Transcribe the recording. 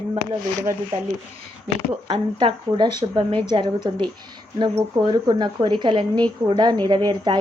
జన్మలో విడవదు తల్లి. నీకు అంతా కూడా శుభమే జరుగుతుంది. నువ్వు కోరుకున్న కోరికలన్నీ కూడా నెరవేరుతాయి.